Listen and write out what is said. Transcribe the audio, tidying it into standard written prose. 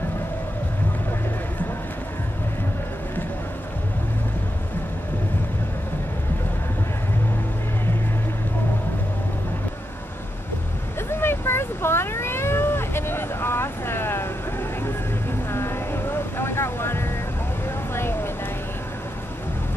This is my first Bonnaroo, and it is awesome. I'm having such a good time. Oh, I got water. It's like midnight.